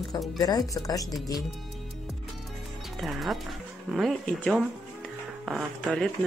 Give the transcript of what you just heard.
Убираются каждый день. Так, мы идем в туалетную.